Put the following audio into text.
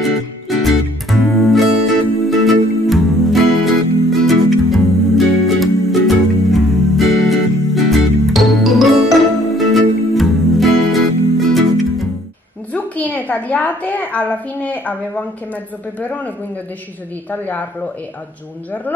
Zucchine tagliate, alla fine avevo anche mezzo peperone, quindi ho deciso di tagliarlo e aggiungerlo.